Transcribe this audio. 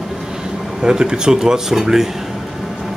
А это 520 рублей.